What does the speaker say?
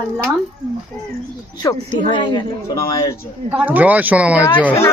শক্তি হয়ে গেল। সোনামায়ের জয়। জয় সোনা মায়ের জয়।